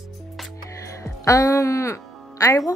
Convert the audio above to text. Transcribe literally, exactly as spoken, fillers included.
Um, I will.